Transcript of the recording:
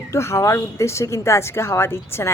একটু হাওয়ার উদ্দেশ্যে, কিন্তু আজকে হাওয়া দিচ্ছে না।